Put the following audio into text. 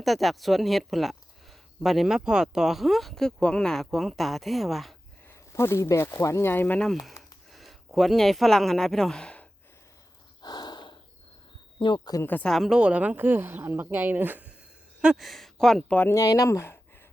แต่จากสวนเห็ดพุ่นละ บัดนี้มาพอต่อเฮ้อคือขวางหน้าขวางตาแท้ว่ะ พอดีแบกขวานใหญ่มานำ ขวานใหญ่ฝรั่งหั่นนะพี่น้อง ยกขึ้นก็3 โลแล้วมั้งคือ อันบักใหญ่หนึ่ง ค้อนปอนใหญ่นำ